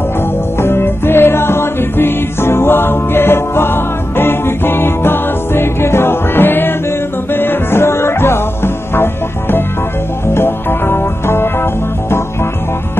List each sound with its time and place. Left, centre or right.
0.6 s music: left